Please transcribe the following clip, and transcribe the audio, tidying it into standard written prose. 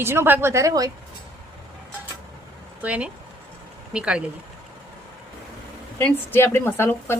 બીજનો ભાગ વધારે હોય તો એને નીકાળી લઈએ. ફ્રેન્ડ્સ, જે આપણે મસાલો